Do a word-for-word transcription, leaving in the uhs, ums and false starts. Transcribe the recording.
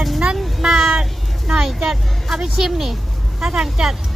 นั่นมาหน่อยจะเอาไปชิมนี่ ถ้าทางจะ